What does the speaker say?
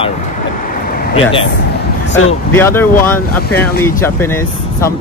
Yes. Right there. So the other one apparently Japanese.